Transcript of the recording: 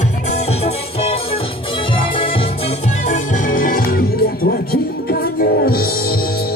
Билет в один конец.